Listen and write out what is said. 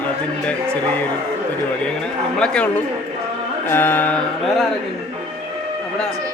അതിന്റെ ചെറിയൊരു പരിപാടി. അങ്ങനെ നമ്മളൊക്കെ ഉള്ളൂ. വേറെ ആരൊക്കെ അവിടെ?